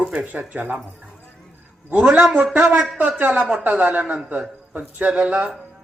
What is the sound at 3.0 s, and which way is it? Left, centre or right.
Speech, right.